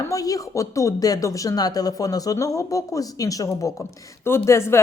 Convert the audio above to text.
Їх отут, де довжина телефону з одного боку, з іншого боку. Тут, де зверху.